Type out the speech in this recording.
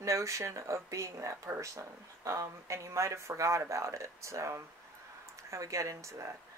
notion of being that person, and you might have forgot about it, so I would get into that.